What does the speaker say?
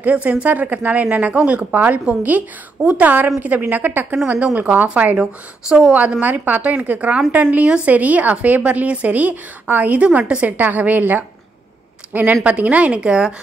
Sensor இருக்கிறதுனால என்னென்னாக்கா உங்களுக்கு பால் பொங்கி ஊற்ற ஆரம்பிக்குது அப்படின்னாக்கா டக்குன்னு வந்து உங்களுக்கு ஆஃப் ஆகிடும். ஸோ அது மாதிரி பார்த்தோம். எனக்கு கிராம்டன்லேயும் சரி ஃபேபர்லேயும் சரி இது மட்டும் செட் ஆகவே இல்லை. என்னென்னு பார்த்தீங்கன்னா எனக்கு